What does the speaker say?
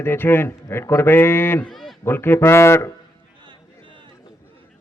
দিয়েছেন, হেড করবেন গোলকিপার।